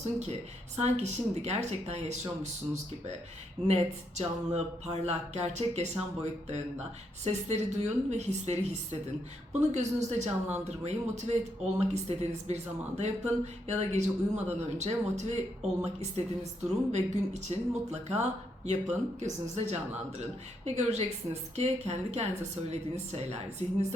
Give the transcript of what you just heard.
Ki sanki şimdi gerçekten yaşıyormuşsunuz gibi net, canlı, parlak, gerçek yaşam boyutlarında sesleri duyun ve hisleri hissedin. Bunu gözünüzde canlandırmayı motive olmak istediğiniz bir zamanda yapın ya da gece uyumadan önce motive olmak istediğiniz durum ve gün için mutlaka yapın, gözünüzde canlandırın. Ve göreceksiniz ki kendi kendinize söylediğiniz şeyler, zihninizde